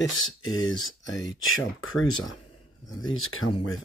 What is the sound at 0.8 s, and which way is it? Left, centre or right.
Speech, left.